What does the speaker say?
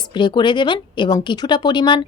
Spray করে দেবেন এবং কিছুটা পরিমাণ।